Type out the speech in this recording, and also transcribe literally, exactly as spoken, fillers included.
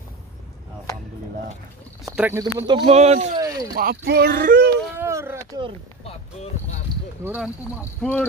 Alhamdulillah. Strike nih teman-teman. Mabur. Mabur, mabur. Joranku mabur.